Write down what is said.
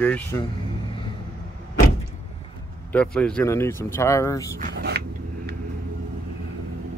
Definitely is gonna need some tires.